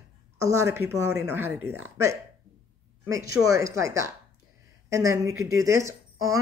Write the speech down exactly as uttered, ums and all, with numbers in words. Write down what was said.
A lot of people already know how to do that, but make sure it's like that. And then you could do this.